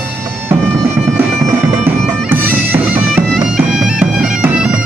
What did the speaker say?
(no speech)